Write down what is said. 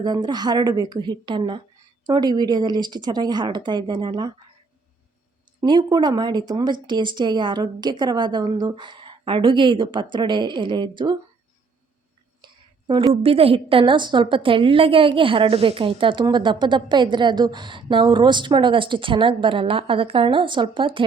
ಅಂದರೆ ಹರಡಬೇಕು ಹಿಟ್ಟನ್ನು. ನೋಡಿ, ವಿಡಿಯೋದಲ್ಲಿ ಎಷ್ಟು ಚೆನ್ನಾಗಿ ಹರಡ್ತಾ ಇದ್ದೇನಲ್ಲ. ನೀವು ಕೂಡ ಮಾಡಿ, ತುಂಬ ಟೇಸ್ಟಿಯಾಗಿ ಆರೋಗ್ಯಕರವಾದ ಒಂದು ಅಡುಗೆ ಇದು ಪತ್ರೊಡೆ ಎಲೆಯದ್ದು. ನೋಡಿ, ರುಬ್ಬಿದ ಹಿಟ್ಟನ್ನು ಸ್ವಲ್ಪ ತೆಳ್ಳಗೆ ಹರಡಬೇಕಾಯ್ತಾ. ತುಂಬ ದಪ್ಪ ದಪ್ಪ ಇದ್ದರೆ ಅದು ನಾವು ರೋಸ್ಟ್ ಮಾಡುವಾಗ ಅಷ್ಟು ಚೆನ್ನಾಗಿ ಬರಲ್ಲ. ಆದ ಕಾರಣ ಸ್ವಲ್ಪ.